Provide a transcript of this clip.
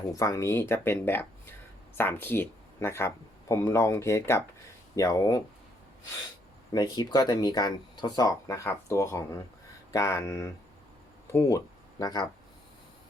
หูฟังนี้จะเป็นแบบ 3 ขีดนะครับ ผมลอง test กับเดี๋ยว ในคลิปก็จะมีการทดสอบนะครับ ตัวของการ พูดนะครับ